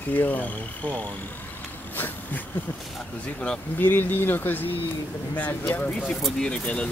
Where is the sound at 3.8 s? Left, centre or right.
Left.